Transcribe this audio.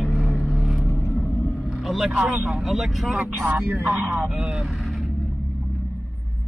Electronic steering.